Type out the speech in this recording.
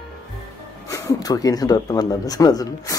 ठोकिने डर त मलाई लाग्छ।